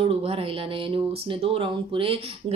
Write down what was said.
उभा राहिला नाही आणि उसने दो राउंड पूरे।